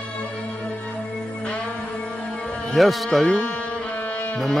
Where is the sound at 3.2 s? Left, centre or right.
Left.